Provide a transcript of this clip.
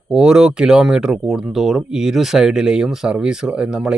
ഓരോ കിലോമീറ്റർ കൂടുന്തോറും ഇരു സൈഡിലെയും സർവീസ് നമ്മൾ.